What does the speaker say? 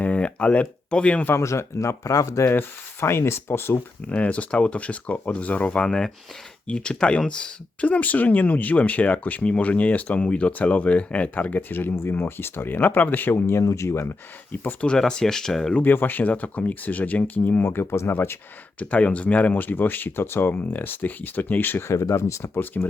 Ale powiem Wam, że naprawdę w fajny sposób zostało to wszystko odwzorowane i czytając, przyznam szczerze, nie nudziłem się jakoś, mimo że nie jest to mój docelowy target, jeżeli mówimy o historii. Naprawdę się nie nudziłem. I powtórzę raz jeszcze, lubię właśnie za to komiksy, że dzięki nim mogę poznawać, czytając w miarę możliwości to, co z tych istotniejszych wydawnictw na polskim